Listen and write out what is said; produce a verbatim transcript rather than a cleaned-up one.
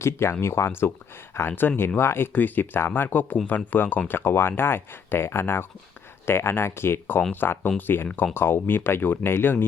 คิดอย่างมีความสุข หานเซินเห็นว่า เอ็กคิวสิบ สามารถควบคุมฟันเฟืองของจักรวาลได้ แต่อาณา แต่อาณาเขตของศาสตร์ตงเสียนของเขามีประโยชน์ในเรื่องนี้